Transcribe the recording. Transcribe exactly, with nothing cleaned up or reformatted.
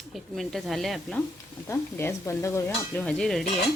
एक मिनटं झाले आपलं, आता गॅस बंद करूया. आपली भाजी रेडी आहे.